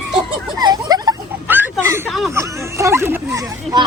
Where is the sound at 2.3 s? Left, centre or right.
Centre.